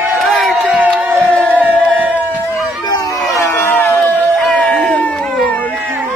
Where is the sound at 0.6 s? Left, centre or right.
Right.